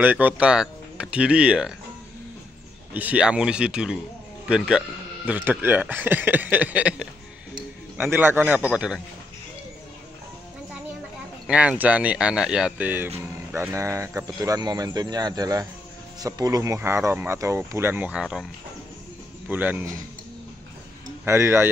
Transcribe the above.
Balai Kota Kediri ya. Isi amunisi dulu, ben gak ndredeg ya. Nanti lakonnya apa, Pak Dalang? Ngancani anak yatim. Ngancani anak yatim, karena kebetulan momentumnya adalah 10 Muharram atau bulan Muharram, bulan hari raya.